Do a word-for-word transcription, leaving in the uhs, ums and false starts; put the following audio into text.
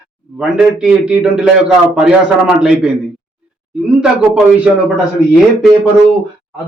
One day tea tea ట్వంటీల యొక్క పర్యవసానం అట్లా అయిపోయింది. ఇంత గొప్ప విషయం లోపల అసలు ఏ పేపరు.